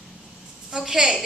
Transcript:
Okay,